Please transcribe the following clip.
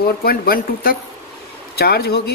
4.12 तक चार्ज होगी।